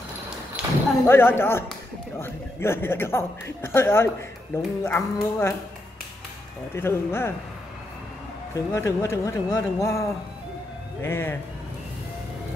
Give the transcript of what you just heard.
Ôi trời trời, trời ghê vậy con. Trời ơi, đụng âm luôn à. Trời, thấy thương quá. Thương quá, thương quá, thương quá, thương quá, thương quá. Nè.